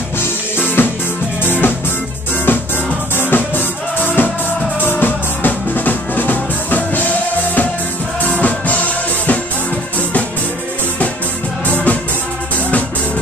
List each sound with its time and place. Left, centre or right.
0.8 s music: left
3.2 s music: left
8.2 s drum kit: left
11.7 s music: left